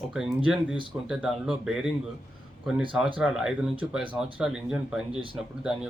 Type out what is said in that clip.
ఒక ఇంజిన్ తీసుకుంటే దానిలో బేరింగ్ కొన్ని సంవత్సరాలు, 5 నుంచి 10 సంవత్సరాలు ఇంజిన్ పనిచేసినప్పుడు దాని